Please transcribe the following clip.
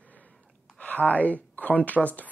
High contrast